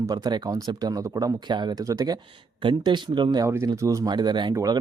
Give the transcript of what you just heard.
ಬರ್ತಾರೆ ಕಾನ್ಸೆಪ್ಟ್ ಅನ್ನೋದು ಕೂಡ ಮುಖ್ಯ ಆಗುತ್ತೆ. ಜೊತೆಗೆ ಕಂಟೆಸ್ಟೆಂಟ್ಗಳನ್ನ ಯಾವ ರೀತಿಯಲ್ಲಿ ಚೂಸ್ ಮಾಡಿದ್ದಾರೆ ಆ್ಯಂಡ್ ಒಳಗಡೆ.